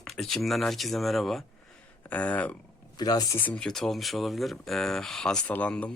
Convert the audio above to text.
Ekim'den herkese merhaba. Biraz sesim kötü olmuş olabilir. Hastalandım.